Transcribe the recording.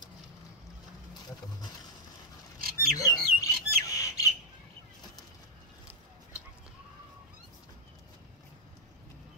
Haka.